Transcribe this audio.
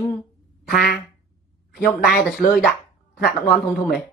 ថាខ្ញុំដែរតែឆ្លើយដាក់ថ្នាក់ដឹកនាំធំធំឯង។